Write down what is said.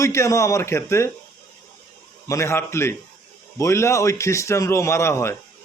তুই কেন আমার খেতে মানে হাঁটলি বইলা ওই খ্রিস্টানরাও মারা হয়।